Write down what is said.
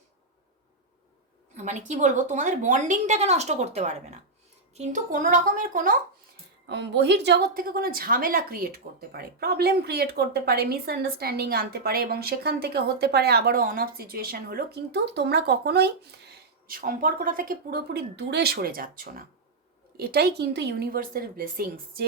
মানে কি বলবো, তোমাদের বন্ডিংটাকে নষ্ট করতে পারবে না, কিন্তু কোনো রকমের কোনো বহির্জগৎ থেকে কোনো ঝামেলা ক্রিয়েট করতে পারে, প্রবলেম ক্রিয়েট করতে পারে, মিসআন্ডারস্ট্যান্ডিং আনতে পারে এবং সেখান থেকে হতে পারে আবারও on of situation হলো, কিন্তু তোমরা কখনোই সম্পর্কটা থেকে পুরোপুরি দূরে সরে যাচ্ছ না। এটাই কিন্তু ইউনিভার্সের ব্লেসিংস যে।